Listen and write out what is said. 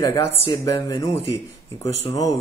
Ragazzi e benvenuti in questo nuovo